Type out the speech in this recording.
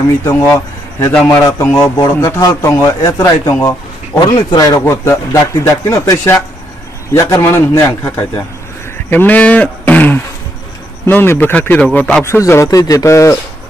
Kami tongo, Hejamara tongo, Borokathal tongo, Echrai tongo, oroni chwrai rokbo dakti dakti no teisa yakar mano hwnwi ang kha khaikha. Emne nongni bwkhaktwi rogo tabuk jora tei jeta.